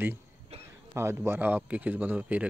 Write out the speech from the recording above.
आज दोबारा आपकी खिदमत में फिर।